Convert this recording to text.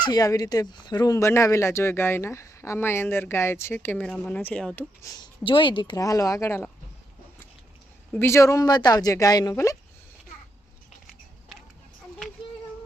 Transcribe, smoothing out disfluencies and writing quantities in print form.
આવી રીતે રૂમ બનાવેલા જોઈ ગાયના. આમાં અંદર ગાય છે, કેમેરામાં નથી આવતું. જોઈ દીકરા, હાલો આગળ હાલો. બીજો રૂમ બતાવજે ગાયનો, ભલે.